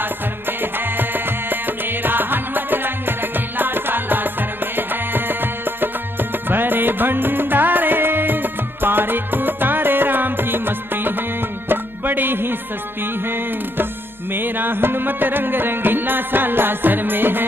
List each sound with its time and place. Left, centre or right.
0.0 s music: right